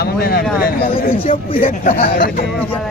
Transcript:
చెప్పు.